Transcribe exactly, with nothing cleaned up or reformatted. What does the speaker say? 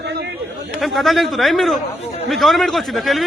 ఏం కథలు తెగుతున్నాయి మీరు? మీ గవర్నమెంట్కి వచ్చిందా తెలివి?